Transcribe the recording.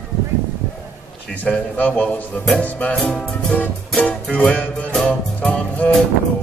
She said I was the best man who ever knocked on her door.